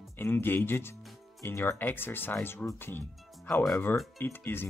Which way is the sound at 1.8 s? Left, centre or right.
Left.